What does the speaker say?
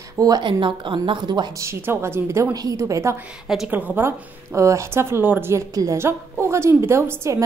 هو ان غناخذ واحد الشيته وغادي نبداو نحيدو بعدا هذيك الغبرة حتى في اللور ديال الثلاجة، وغادي نبداو استعمال.